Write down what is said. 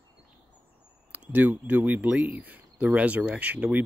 Do we believe the resurrection? Do we